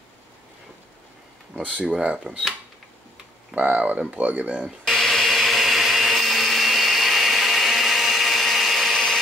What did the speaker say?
Let's see what happens. Wow, I didn't plug it in.